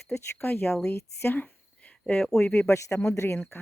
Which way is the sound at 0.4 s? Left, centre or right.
Left.